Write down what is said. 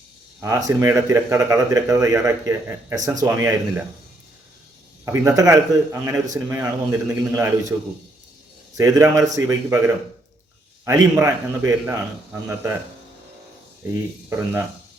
ആ സിനിമയുടെ കഥ തിരക്കഥ തയ്യാറാക്കിയ SN സ്വാമിയായിരുന്നില്ല. അപ്പോൾ ഇന്നത്തെ കാലത്ത് അങ്ങനെ ഒരു സിനിമയാണ് വന്നിരുന്നെങ്കിൽ നിങ്ങൾ ആലോചിച്ച് നോക്കൂ, സേതുരാമ സീവയ്ക്ക് പകരം അലി ഇമ്രാൻ എന്ന പേരിലാണ് അന്നത്തെ ഈ പറയുന്ന